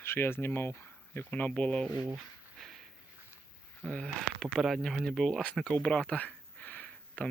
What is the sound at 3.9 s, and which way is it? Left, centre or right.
Speech, centre.